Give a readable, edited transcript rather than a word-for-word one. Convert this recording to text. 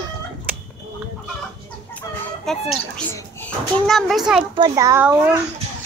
That's it. Yung number side po daw.